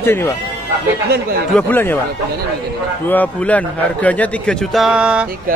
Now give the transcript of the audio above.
Ini, Pak. 2 bulan, Pak. 2 bulan ya, Pak? 2 bulan, harganya 3 juta.